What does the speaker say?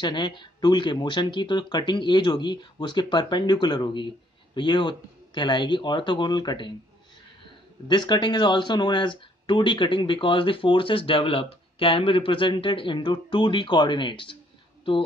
है टूल के मोशन की, तो कटिंग एज होगी वो उसके परपेंडिकुलर होगी, तो ये कहलाएगी orthogonal cutting. This cutting is also known as 2D cutting because the forces develop can be represented into 2D coordinates. तो